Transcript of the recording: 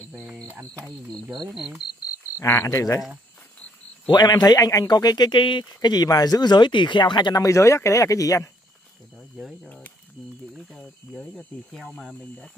Về ăn chay giữ giới này. À, ăn chay giữ giới. Ủa em thấy anh có cái gì mà giữ giới tỳ kheo 250 giới á, cái đấy là cái gì anh? Cái đó giới cho giữ cho giới cho tỳ kheo mà mình đã.